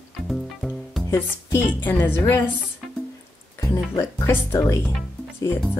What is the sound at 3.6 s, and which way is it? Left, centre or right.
Speech, left.